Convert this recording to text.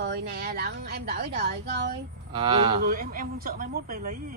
Nè, lận em đổi đời coi. À. Rồi em không sợ mai mốt về lấy.